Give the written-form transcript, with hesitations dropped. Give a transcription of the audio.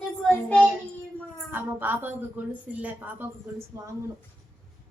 ஆமாம், பாப்பாவுக்கு கொலுசு இல்லை, பாப்பாவுக்கு கொலுசு வாங்கணும்.